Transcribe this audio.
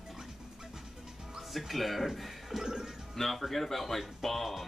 The clerk. Now forget about my bomb.